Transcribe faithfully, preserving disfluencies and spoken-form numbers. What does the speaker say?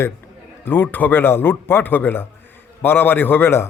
লুট হবে না, লুটপাট হবে না, মারামারি হবে না।